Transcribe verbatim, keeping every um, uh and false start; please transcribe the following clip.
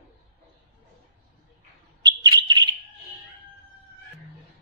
(no speech)